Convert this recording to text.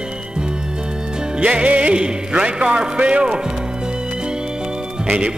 Yay, drank our fill, and it